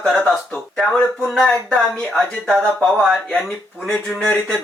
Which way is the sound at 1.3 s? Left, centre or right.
Centre.